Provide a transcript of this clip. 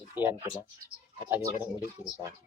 Intindihan ko na at ayoko nang ulitin pa.